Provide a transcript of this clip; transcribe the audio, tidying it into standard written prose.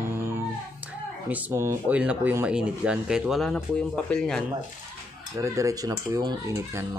Mismong oil na po yung mainit dyan. Kahit wala na po yung papel niyan, dire-diretso na po yung init niyan.